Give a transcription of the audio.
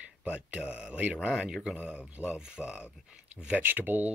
But later on, you're going to love vegetables.